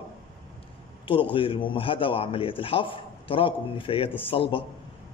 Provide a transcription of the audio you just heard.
طرق غير الممهدة وعمليات الحفر، تراكم النفايات الصلبة.